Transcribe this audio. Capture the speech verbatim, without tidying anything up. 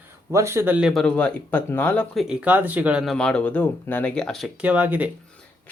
ವರ್ಷದಲ್ಲಿ ಬರುವ ಇಪ್ಪತ್ನಾಲ್ಕು ಏಕಾದಶಿಗಳನ್ನು ಮಾಡುವುದು ನನಗೆ ಅಶಕ್ಯವಾಗಿದೆ.